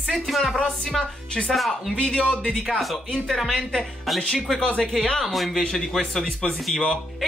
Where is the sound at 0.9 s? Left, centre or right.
Centre.